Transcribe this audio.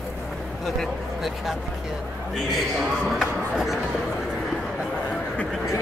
Look at the kid.